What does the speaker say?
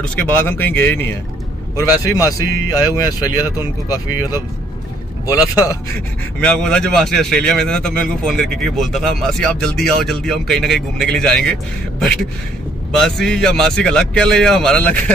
उसके बाद हम कहीं गए ही नहीं हैं। और वैसे ही मासी आए हुए हैं ऑस्ट्रेलिया से, तो उनको काफ़ी मतलब बोला था। मैं आपको बता, जब मासी ऑस्ट्रेलिया में थे ना, तब मैं उनको फ़ोन करके बोलता था मासी आप जल्दी आओ जल्दी आओ, हम कहीं ना कहीं घूमने के लिए जाएंगे। बट मासी या मासी का लक कह ले या हमारा लक।